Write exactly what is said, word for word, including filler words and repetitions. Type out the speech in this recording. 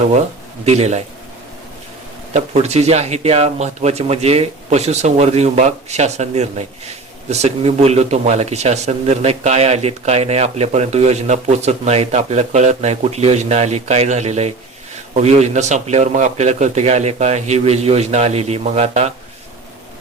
सर्व दिलेलं आहे. तर पुढची जी आहे त्या महत्त्वाचे म्हणजे पशुसंवर्धन विभाग शासन निर्णय. जसं की मी बोललो तुम्हाला की शासन निर्णय काय आलेत, काय नाही, आपल्यापर्यंत योजना पोचत नाहीत, आपल्याला कळत नाही कुठली योजना आली, काय झालेलं आहे. मग योजना संपल्यावर मग आपल्याला कळतं की आले का ही योजना आलेली. मग आता.